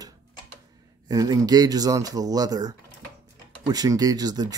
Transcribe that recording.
And it engages onto the leather, which engages the